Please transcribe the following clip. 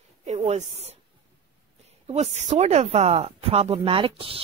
It was sort of problematic.